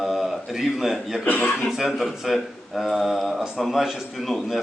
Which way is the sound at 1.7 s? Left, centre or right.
Centre.